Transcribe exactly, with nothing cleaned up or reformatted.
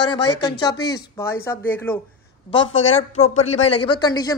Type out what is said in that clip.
रहे हैं भाई कंचा पीस भाई साहब देख लो, बफ वगैरह प्रॉपरली भाई लगी, भाई कंडीशन।